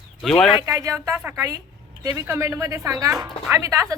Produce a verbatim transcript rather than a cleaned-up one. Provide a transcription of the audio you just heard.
तुम्ही काय काय जेवता सकाळी ते बी कमेंट मध्ये सांगा. आम्ही तर असं.